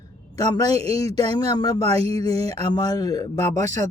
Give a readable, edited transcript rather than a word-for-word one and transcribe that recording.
তো আমরা এই টাইমে আমরা বাহিরে আমার বাবার সাথে।